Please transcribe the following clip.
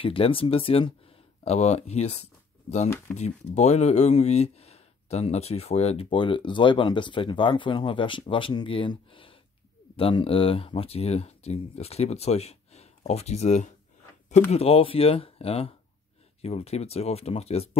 Hier glänzt ein bisschen, aber hier ist dann die Beule irgendwie. Dann natürlich vorher die Beule säubern, am besten vielleicht den Wagen vorher nochmal waschen gehen. Dann macht ihr hier das Klebezeug auf diese Pümpel drauf hier, ja. Hier kommt Klebezeug drauf, dann macht ihr das.